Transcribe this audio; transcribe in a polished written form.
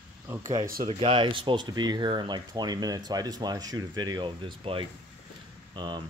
Okay, so the guy is supposed to be here in like 20 minutes, so I just want to shoot a video of this bike.